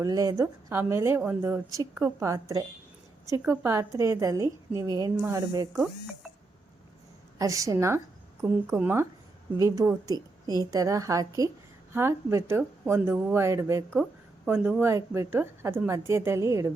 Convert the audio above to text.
ಒಳ್ಳೆಯದು. ಆಮೇಲೆ ಒಂದು ಚಿಕ್ಕ ಪಾತ್ರೆಯಲ್ಲಿ ನೀವು ಏನು ಮಾಡಬೇಕು, ಅರಿಶಿನ, ಕುಂಕುಮ, ವಿಭೂತಿ ಈ ಥರ ಹಾಕಿಬಿಟ್ಟು ಒಂದು ಹೂವು ಇಡಬೇಕು. ಒಂದು ಹೂವು ಇಟ್ಬಿಟ್ಟು ಅದು ಮಧ್ಯದಲ್ಲಿ ಇಡಬೇಕು.